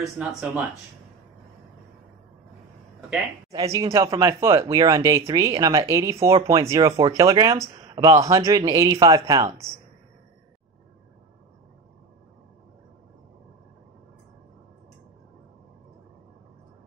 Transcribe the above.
Not so much. Okay? As you can tell from my foot, we are on day 3, and I'm at 84.04 kilograms, about 185 pounds.